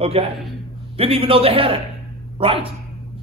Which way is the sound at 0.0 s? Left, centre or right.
Centre.